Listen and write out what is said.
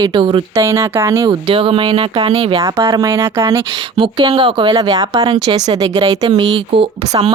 ఇటు వృత్తి అయినా కానీ, ఉద్యోగమైనా కానీ, వ్యాపారమైనా కానీ, ముఖ్యంగా ఒకవేళ వ్యాపారం చేసే దగ్గర అయితే మీకు.